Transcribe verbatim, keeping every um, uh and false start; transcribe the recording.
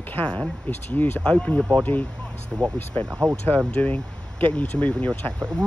Can is to use open your body. It's the, what we spent a whole term doing, getting you to move on your attack foot.